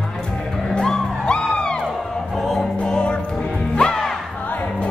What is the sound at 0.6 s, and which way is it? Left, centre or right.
Music, centre.